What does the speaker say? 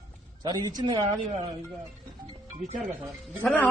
Sir, ఇది ఇచ్చింది కాదు, ఇది ఇచ్చారు కదా సార్. సరే.